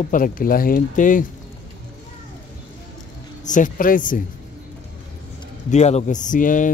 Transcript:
Para que la gente se exprese, diga lo que siente.